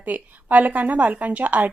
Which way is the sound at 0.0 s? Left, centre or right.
Right.